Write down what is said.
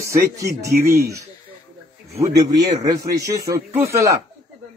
Ceux qui dirigent, vous devriez réfléchir sur tout cela.